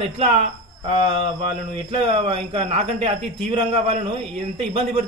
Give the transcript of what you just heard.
ఎట్లా వాళ్ళను ఎట్లా ఇంకా నాకంటే అతి తీవ్రంగా వాళ్ళను ఎంత ఇబ్బంది పెడుతున్నారు.